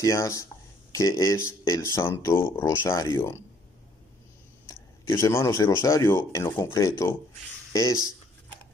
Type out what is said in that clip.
Que es el Santo Rosario. Queridos hermanos, el Rosario en lo concreto es